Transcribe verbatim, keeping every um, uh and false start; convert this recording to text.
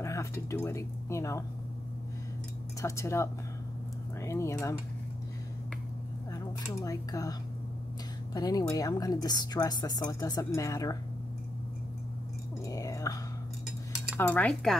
I have to do it, you know, touch it up or any of them. I don't feel like, uh, but anyway, I'm gonna distress this so it doesn't matter. Yeah. All right, guys.